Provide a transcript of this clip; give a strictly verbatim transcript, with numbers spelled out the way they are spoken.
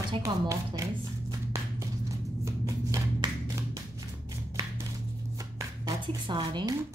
I'll take one more, please. That's exciting.